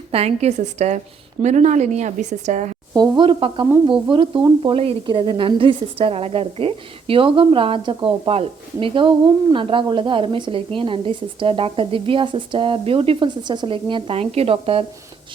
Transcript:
Thank you sister. Mirunalini Abhi sister, ஒவ்வொரு பக்கமும் ஒவ்வொரு தூண் போல இருக்கிறது. நன்றி சிஸ்டர், அழகாக இருக்குது. யோகம் ராஜகோபால், மிகவும் நன்றாக உள்ளது, அருமை சொல்லியிருக்கீங்க. நன்றி sister. Doctor Divya sister, beautiful sister சொல்லியிருக்கீங்க. Thank you doctor.